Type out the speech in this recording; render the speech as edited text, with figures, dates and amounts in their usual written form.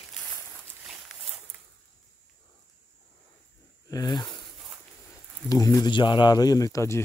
É. Dormido de arara aí, né? Tá de.